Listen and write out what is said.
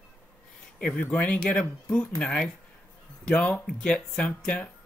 If you're going to get a boot knife, don't get something